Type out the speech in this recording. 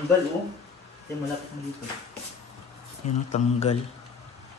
Tanggal oh. Kaya malapit mo dito. Yan oh, tanggal.